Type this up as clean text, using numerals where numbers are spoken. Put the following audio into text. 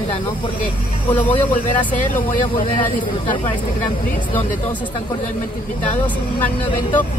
¿No? Porque pues, lo voy a volver a hacer, lo voy a volver a disfrutar para este Grand Prix, donde todos están cordialmente invitados, un magno evento.